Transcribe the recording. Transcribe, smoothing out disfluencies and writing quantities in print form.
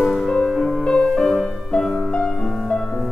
(no speech)